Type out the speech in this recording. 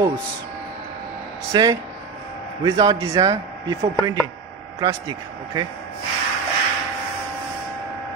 See, without design before printing, plastic, okay.